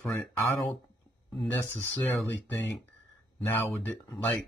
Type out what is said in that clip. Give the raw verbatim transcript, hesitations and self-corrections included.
I don't necessarily think nowadays, like,